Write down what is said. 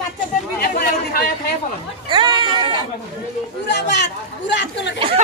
পুরা।